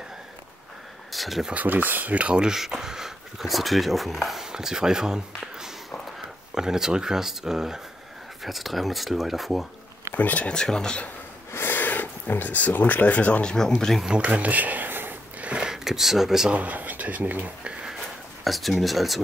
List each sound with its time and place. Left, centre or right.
1.1 s a sound: centre
1.5 s speech: right; by 9.7 s centre
10.1 s speech: left
10.5 s speech: centre
11.5 s speech: left; by 14.0 s centre
14.0 s speech: centre; by 15.1 s right
15.4 s a sound: centre
16.5 s speech: right
18.4 s speech: centre